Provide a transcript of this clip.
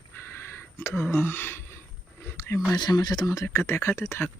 তো এই মাঝে মাঝে তোমাদেরকে দেখাতে থাকবো।